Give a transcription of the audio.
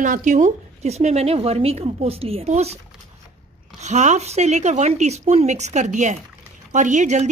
बनाती हूँ जिसमें मैंने वर्मी कंपोस्ट लिया, कंपोस्ट हाफ से लेकर 1 टीस्पून मिक्स कर दिया है और ये जल्दी।